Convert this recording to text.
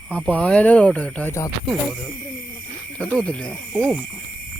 ആ പായലോട്ട് കേട്ടോ, ചത്തു പോകുന്നത്. ചത്തു പോകത്തില്ലേ? പോവും.